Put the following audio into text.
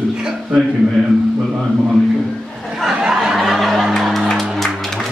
Thank you, ma'am, but I'm Monica.